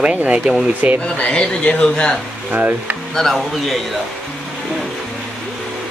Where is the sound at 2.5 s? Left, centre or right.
Right.